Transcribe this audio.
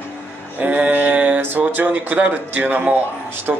早朝に下るっていうのも一